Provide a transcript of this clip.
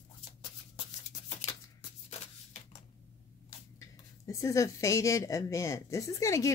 This is a fated event. This is going to give